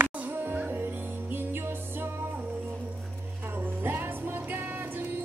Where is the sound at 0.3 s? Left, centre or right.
Right.